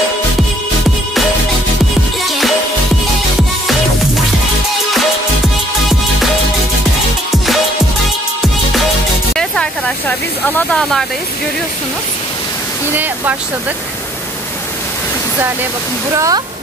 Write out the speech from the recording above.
Evet arkadaşlar, biz Aladağlar'dayız, görüyorsunuz. Yine başladık. Şu güzelliğe bakın. Bura.